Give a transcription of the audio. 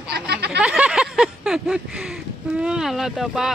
Alah to, Pak.